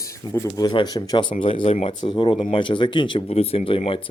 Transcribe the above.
Буду ближайшим часом займатися. З городом майже закінчив, буду цим займатися.